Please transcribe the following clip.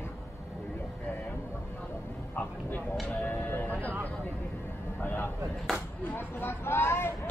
培育嘅咁。客觀啲講咧，係啊。